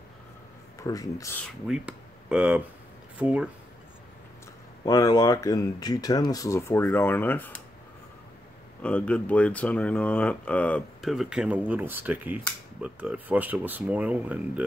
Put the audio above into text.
Persian sweep, fuller. Linerlock in G10. This is a $40 knife. Good blade centering on it. Pivot came a little sticky, but I flushed it with some oil and